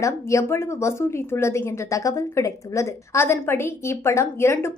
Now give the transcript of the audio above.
எவ்வளவு வசூலித்துள்ளது என்ற தகவல் கிடைத்துள்ளது. அதன்படி இப்படம் 2.